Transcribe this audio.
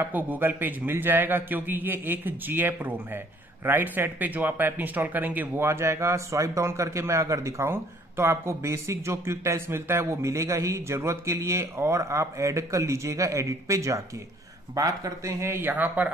आपको Google page मिल जाएगा क्योंकि ये एक जीऐप रोम है। राइट साइड पे जो आप ऐप इंस्टॉल करेंगे वो आ जाएगा। स्वाइप डाउन करके मैं अगर दिखाऊं तो आपको बेसिक जो क्विक टाइल्स मिलता है वो मिलेगा ही जरूरत के लिए, और आप ऐड कर लीजिएगा एडिट पे जाके। बात करते हैं यहाँ पर।